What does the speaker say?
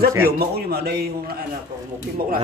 Rất nhiều mẫu nhưng mà đây hôm nay là có một cái mẫu này.